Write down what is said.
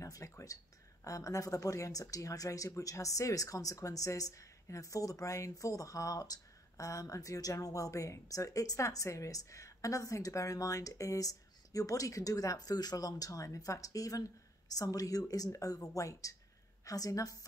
Enough liquid, and therefore their body ends up dehydrated, which has serious consequences, for the brain, for the heart, and for your general well-being. So it's that serious. Another thing to bear in mind is your body can do without food for a long time. In fact, even somebody who isn't overweight has enough